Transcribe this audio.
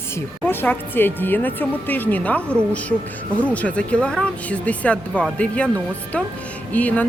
Всіх. Також акція діє на цьому тижні на грушу. Груша за кілограм 62,90 і на